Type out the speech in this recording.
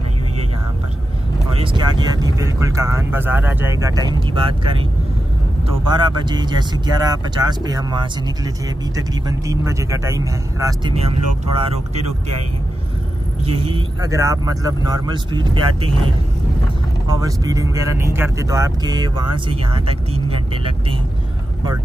नहीं हुई है यहाँ पर। और इसके आगे अभी बिल्कुल कागान बाज़ार आ जाएगा। टाइम की बात करें तो 12 बजे जैसे 11:50 पे हम वहाँ से निकले थे, अभी तकरीबन 3 बजे का टाइम है। रास्ते में हम लोग थोड़ा रोकते रोकते आए हैं। यही अगर आप मतलब नॉर्मल स्पीड पे आते हैं, ओवर स्पीडिंग वगैरह नहीं करते, तो आपके वहाँ से यहाँ तक 3 घंटे लगते हैं। और।